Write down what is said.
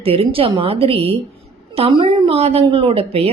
தெரிஞ்ச மாதிரி தமிழ் மாதங்களோட பெயர்.